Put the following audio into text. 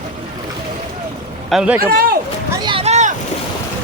Ano, day? Ariana!